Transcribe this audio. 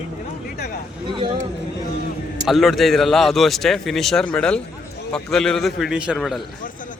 ಅಲ್ಲಿ ನೋಡ್ತಾ ಇದ್ದೀರಲ್ಲ, ಅದು ಅಷ್ಟೇ ಫಿನಿಷರ್ ಮೆಡಲ್. ಪಕ್ಕದಲ್ಲಿರೋದು finisher medal.